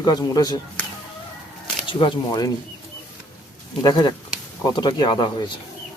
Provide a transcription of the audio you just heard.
গাছ মরেছে, কিছু গাছ মরেনি। দেখা যাক কতটা কি আদা হয়েছে।